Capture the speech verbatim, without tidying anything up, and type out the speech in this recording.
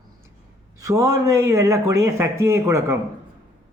சோர்வை வெல்லக்கூடிய சக்தியை கொடுக்கும்.